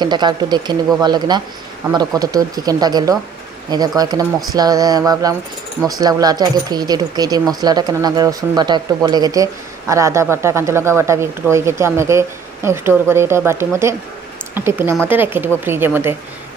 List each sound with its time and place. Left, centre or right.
0.0 s speech: centre